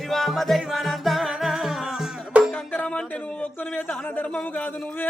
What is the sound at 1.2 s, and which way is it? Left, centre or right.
Music, centre.